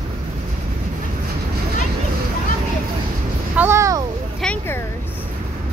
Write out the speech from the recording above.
Hello, tankers.